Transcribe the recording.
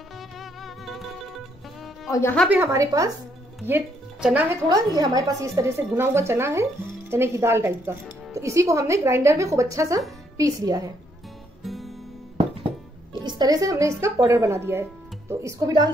और यहाँ पे हमारे पास ये चना है थोड़ा, ये हमारे पास इस तरह से भुना हुआ चना है, चने की दाल टाइप का। तो इसी को हमने ग्राइंडर में खूब अच्छा सा पीस लिया है। इस तरह से हमने इसका पाउडर बना दिया है। तो इसको भी डाल।